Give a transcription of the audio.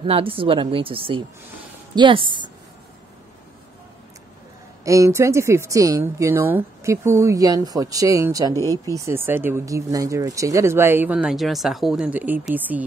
Now, this is what I'm going to say. Yes, in 2015, you know, people yearn for change, and the APC said they would give Nigeria change. That is why even Nigerians are holding the APC.